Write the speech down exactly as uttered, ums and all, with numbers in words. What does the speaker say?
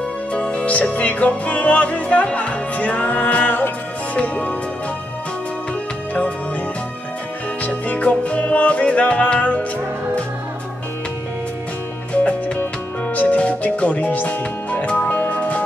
Se dico muovi davanti a me, se dico muovi davanti, siete tutti coristi.